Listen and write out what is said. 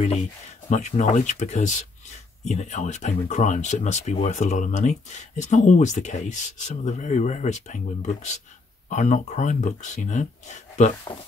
Really much knowledge because, you know, oh, it's Penguin Crime, so it must be worth a lot of money. It's not always the case. Some of the very rarest Penguin books are not crime books, you know. But